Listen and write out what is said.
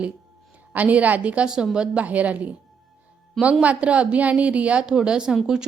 आणि राधिकासोबत बाहेर आली. मग मात्र अभि आणि रिया थोडं संकुचून.